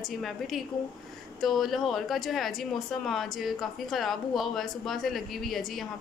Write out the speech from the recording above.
जी मैं भी ठीक हूँ। तो लाहौर का जो है जी मौसम आज काफ़ी ख़राब हुआ हुआ है, सुबह से लगी हुई है जी यहाँ।